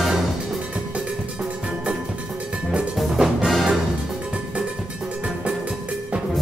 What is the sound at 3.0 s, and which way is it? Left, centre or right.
Music, centre.